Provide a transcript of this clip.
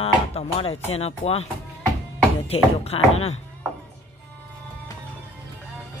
Tao mò lại tiền nó quá giờ thể dục khá nữa nè.